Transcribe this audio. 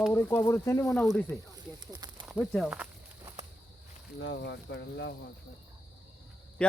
কবরের থেকে মনে উঠেছে, বুঝছো? আল্লাহু আকবার, আল্লাহু আকবার।